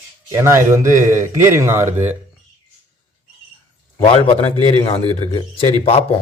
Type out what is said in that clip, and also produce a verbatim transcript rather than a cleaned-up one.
ஏன்னா இது வந்து கிளியரிங் ஆகுது. வால் பார்த்தோன்னா கிளியரிங் வந்துக்கிட்டு இருக்கு. சரி, பார்ப்போம்.